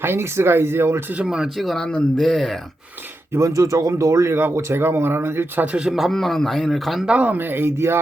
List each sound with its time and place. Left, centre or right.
0.0 s speech: right
1.1 s speech: centre
1.5 s a man's voice: centre
3.3 s speech: right
5.6 s speech: centre
5.9 s a man's voice: centre
7.0 s speech: centre; by 7.9 s right